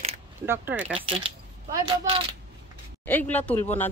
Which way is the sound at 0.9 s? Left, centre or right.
Centre.